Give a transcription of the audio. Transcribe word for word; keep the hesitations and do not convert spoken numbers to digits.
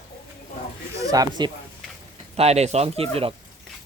สามสิบ ถ่ายได้สองคลิปอยู่ดอก